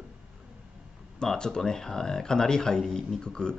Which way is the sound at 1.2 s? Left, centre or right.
Centre.